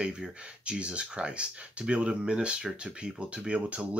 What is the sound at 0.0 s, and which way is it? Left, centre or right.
Speech, centre.